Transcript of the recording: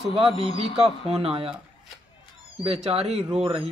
सुबह बीवी का फोन आया, बेचारी रो रही।